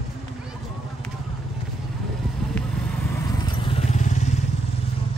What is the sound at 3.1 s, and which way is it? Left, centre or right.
Vehicle, centre.